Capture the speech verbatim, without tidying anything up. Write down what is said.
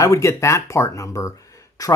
I would get that part number.